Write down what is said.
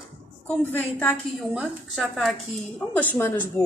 Como veem, está aqui uma, que já está aqui há umas semanas boas.